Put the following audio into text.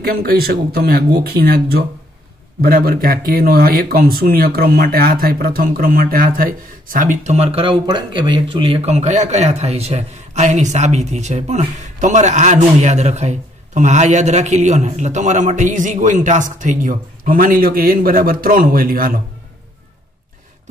કેમ કહી શકું કે તમે આ ગોખી નાખજો, બરાબર? કે આ કે નો એકમ શૂન્ય ક્રમ માટે આ થાય, પ્રથમ ક્રમ માટે આ થાય. સાબિત તમારે કરાવવું પડે ને કે ભાઈ, એકચ્યુઅલી એકમ કયા કયા થાય છે. આ એની સાબિતી છે. પણ તમારે આ નો યાદ રખાય. તમે આ યાદ રાખી લ્યો ને એટલે તમારા માટે easy going task થઈ ગયો. માની લ્યો કે એન બરાબર 3 હોય, લ્યો હાલો.